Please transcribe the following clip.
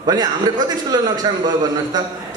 भने हाम्रो कति ठुलो नोक्सान भयो भन्नुहोस् त।